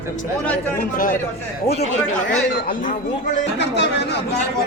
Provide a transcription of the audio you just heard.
ಮೌನಾಚರಣೆ ಮಾಡ್ತಾ ಇದೀವಿ ಅಷ್ಟೇ. ಹೌದು ಗುರುಗಳೇ. ಅಲ್ಲಿ.